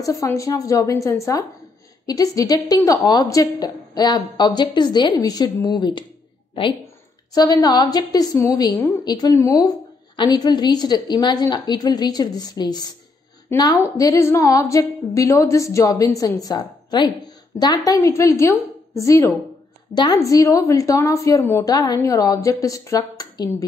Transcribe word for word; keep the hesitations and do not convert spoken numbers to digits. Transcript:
The function of Jobin sensor? It is detecting the object. Uh, object is there, we should move it, right? So when the object is moving, it will move and it will reach, the, imagine it will reach this place. Now there is no object below this Jobin sensor, right? That time it will give zero. That zero will turn off your motor and your object is struck in between.